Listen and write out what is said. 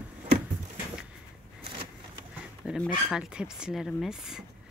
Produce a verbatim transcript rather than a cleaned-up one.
Böyle metal tepsilerimiz.